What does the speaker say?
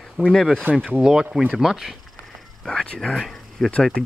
We never seem to like winter much, but you know, you take the